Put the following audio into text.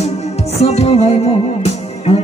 Sa buhay mo.